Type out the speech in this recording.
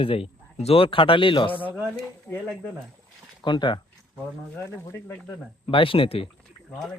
অনুযায়ী জোর খাটালেই লস। বড় নৌকা হলে ইয়ে লাগতো না। কোনটা? বড় নৌকা হলে ফুটিক লাগতো না। 22 নে তুই। ভালো।